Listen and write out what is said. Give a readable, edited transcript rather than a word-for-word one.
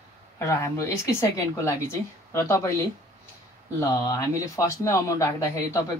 र हाम्रो यसकै सेकेन्डको लागि चाहिँ र तपाईँले ल हामीले फर्स्टमै अमाउन्ट राख्दाखेरि तपाईँको।